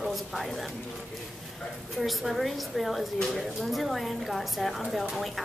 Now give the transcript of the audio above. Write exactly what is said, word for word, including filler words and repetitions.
Rules apply to them. For celebrities, bail is easier. Lindsay Lohan got set on bail only.